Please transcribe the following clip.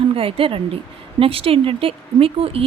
అయితే రండి. నెక్స్ట్ ఏంటంటే మీకు ఈ